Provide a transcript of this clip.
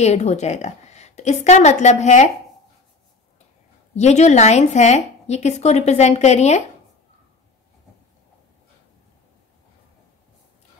Shade हो जाएगा। तो इसका मतलब है ये जो लाइंस हैं ये किसको रिप्रेजेंट कर रही हैं?